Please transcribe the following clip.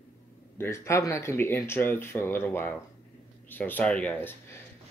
There's probably not going to be intros for a little while. So sorry guys.